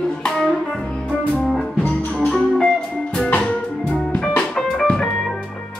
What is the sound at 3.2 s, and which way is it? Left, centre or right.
Music, left.